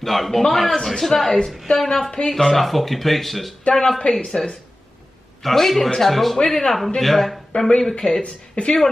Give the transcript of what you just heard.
No, My answer to that is, don't have pizza. Don't have fucking pizzas. Don't have pizzas. We didn't have them. We didn't have them, did we? When we were kids. If you want